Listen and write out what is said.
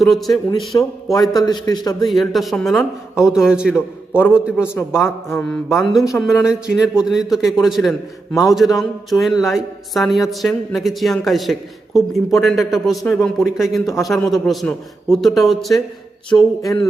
হচ্ছে 1945 খ্রিস্টাব্দে ইয়েল্টা সম্মেলন আহুত হয়েছিল। পরবর্তী প্রশ্ন, বান্দুং সম্মেলনে চীনের প্রতিনিধিত্ব কে করেছিলেন? মাও জেদং, চোয়েন লাই, সান ইয়াতসেন নাকি চিয়াং কাইশেক? খুব ইম্পর্টেন্ট একটা প্রশ্ন এবং পরীক্ষায় কিন্তু আসার মতো প্রশ্ন। উত্তরটা হচ্ছে চৌ এন।